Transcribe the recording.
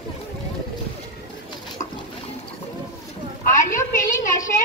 Are you feeling ashamed?